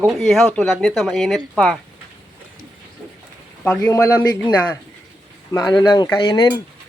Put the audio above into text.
Kung ihaw tulad nito, mainit pa. Pag yung malamig na, maano nang kainin.